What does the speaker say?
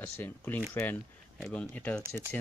আছে cooling fan, এবং এটা হচ্ছে।